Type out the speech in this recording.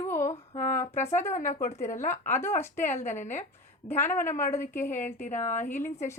ನೀವು ಪ್ರಸಾದವನ್ನು ಕೊಡ್ತೀರಲ್ಲ, ಅದು ಅಷ್ಟೇ ಅಲ್ದೇ ಧ್ಯಾನವನ್ನು ಮಾಡೋದಕ್ಕೆ ಹೇಳ್ತೀರಾ, ಹೀಲಿಂಗ್ ಸೆಷನ್.